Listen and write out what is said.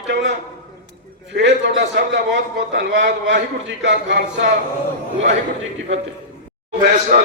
چاہندا۔ فیر تہاڈا سب دا بہت بہت دھنواد۔ واہگرو جی کا خالصہ، واہگرو جی کی فتح۔ فیصلہ۔